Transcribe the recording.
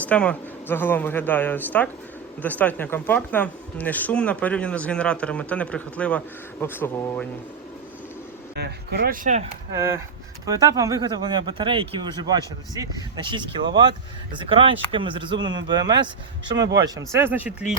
Система загалом виглядає ось так. Достатньо компактна, не шумна порівняно з генераторами та неприхотлива в обслуговуванні. Коротше, по етапам виготовлення батарей, які ви вже бачили всі, на 6 кВт, з екранчиками, з розумними БМС. Що ми бачимо? Це значить літій.